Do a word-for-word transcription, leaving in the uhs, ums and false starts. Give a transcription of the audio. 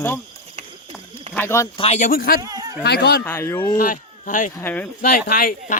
ถ่ายก่อนถ่ายอย่าเพิ่งคัดถ่ายก่อน ถ่ายอยู่ ถ่ายถ่าย ถ่าย ได้ถ่ายถ่าย